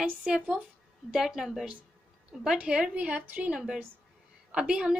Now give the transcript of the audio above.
HCF of that numbers. But here we have three numbers. अभी हमने